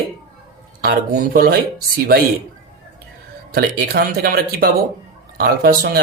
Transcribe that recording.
আর গুণফল হয় C by এ। তাহলে এখান থেকে আমরা কি পাবো? আলফার সঙ্গে।